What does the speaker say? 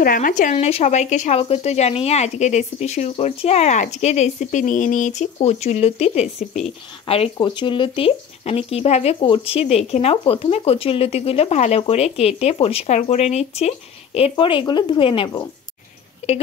আমার চ্যানেলে সবাইকে স্বাগত জানিয়ে আজকে রেসিপি শুরু করছি। আর আজকে রেসিপি নিয়ে নিয়েছি কচুরলতির রেসিপি। আর এই কচুরলতি আমি কিভাবে করছি দেখে নাও। প্রথমে কচুরলতিগুলো ভালো করে কেটে পরিষ্কার করে নিচ্ছি, এরপর এগুলো ধুয়ে নেব।